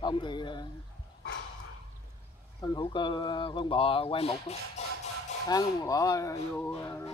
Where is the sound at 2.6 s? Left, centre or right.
Centre.